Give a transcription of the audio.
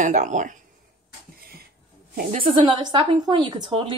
Stand out more. Okay, this is another stopping point. You could totally